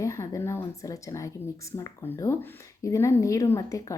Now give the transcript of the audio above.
ಅದನ್ನು ಒಂದು ಸಲ ಚೆನ್ನಾಗಿ ಮಿಕ್ಸ್ ಮಾಡಿಕೊಂಡು ಇದನ್ನು ನೀರು ಮತ್ತು.